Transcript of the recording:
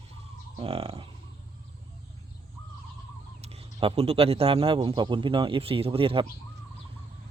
ขอบคุณทุกการติดตามนะครับผมขอบคุณพี่น้อง FC ทั่วประเทศครับ